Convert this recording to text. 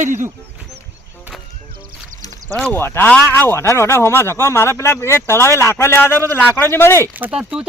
દીધું. પણ ઓઢા, આ ઓઢા ને ઓઢા હોમાં ધક્કો. મારા પેલા એ તળાવે લાકડો લેવા જાય તો લાકડો નહીં મળી. પણ તું.